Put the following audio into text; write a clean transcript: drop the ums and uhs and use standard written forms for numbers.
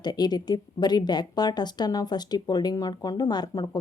ಈ ರೀತಿ ಬರೀ ಬ್ಯಾಕ್ ಪಾರ್ಟ್ ಅಷ್ಟೇ ನಾವು ಫಸ್ಟಿಗೆ ಫೋಲ್ಡಿಂಗ್ ಮಾಡಿಕೊಂಡು ಮಾರ್ಕ್ ಮಾಡ್ಕೋ.